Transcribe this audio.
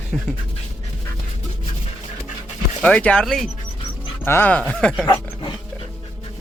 ഓയ് ചാർലി. ആ.